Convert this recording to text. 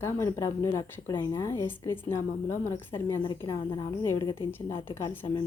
మన ప్రభును రక్షకుడైన యేసుక్రీస్తు నామంలో మరొకసారి మీ అందరికీ నా వందనాలు. దేవుడిగా తెంచిన రాత్రికాల సమయం.